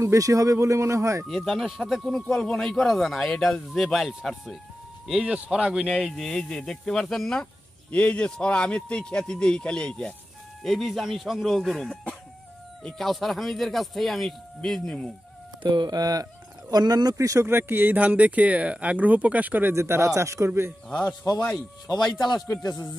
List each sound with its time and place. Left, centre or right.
0.0 s speech: right
1.3 s speech: centre
5.2 s speech: centre
6.1 s speech: centre
10.6 s speech: centre
15.7 s speech: right
16.7 s speech: right
17.1 s speech: right
17.5 s speech: right
19.7 s speech: right
22.0 s a man's voice: left
22.6 s speech: left